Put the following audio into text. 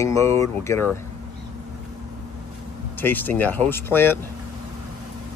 Mode, we'll get her tasting that host plant.